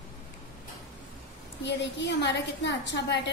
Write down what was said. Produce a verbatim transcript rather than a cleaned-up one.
ये देखिए हमारा कितना अच्छा बैटर।